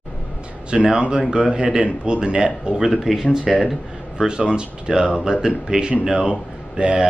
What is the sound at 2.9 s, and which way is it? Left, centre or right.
A man's voice, centre.